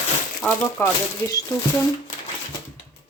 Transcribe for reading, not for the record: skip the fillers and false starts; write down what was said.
Авокадо дві штуки.